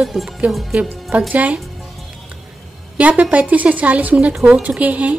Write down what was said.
होके पक जाए। यहाँ पे 35 से 40 मिनट हो चुके हैं।